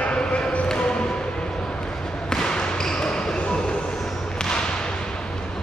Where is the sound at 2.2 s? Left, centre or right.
Centre.